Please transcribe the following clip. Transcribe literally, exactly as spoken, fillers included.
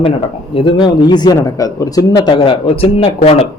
நடக்கும். எதுவுமே வந்து ஈஸியாக நடக்காது. ஒரு சின்ன தகராறு, ஒரு சின்ன கோணல்.